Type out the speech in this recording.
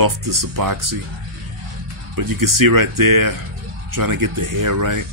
Off this epoxy. But you can see right there, trying to get the hair right.